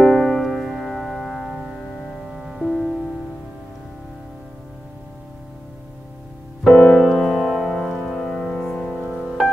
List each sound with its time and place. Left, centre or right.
0.0 s music: centre
0.4 s music: centre
6.6 s music: centre
7.0 s music: centre
9.0 s music: centre